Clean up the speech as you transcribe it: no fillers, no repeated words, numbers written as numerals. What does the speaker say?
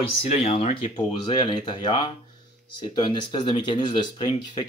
Ici, là, il y en a un qui est posé à l'intérieur. C'est un espèce de mécanisme de spring qui fait